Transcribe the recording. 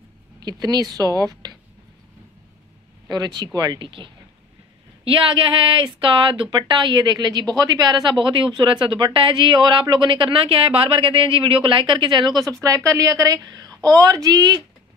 कितनी सॉफ्ट और अच्छी क्वालिटी की। ये आ गया है इसका दुपट्टा, ये देख लें जी, बहुत ही प्यारा सा, बहुत ही खूबसूरत सा दुपट्टा है जी। और आप लोगों ने करना क्या है, बार बार कहते हैं जी वीडियो को लाइक करके चैनल को सब्सक्राइब कर लिया करें। और जी।